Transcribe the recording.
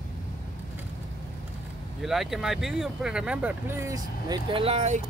You like my video, please remember, please make a like.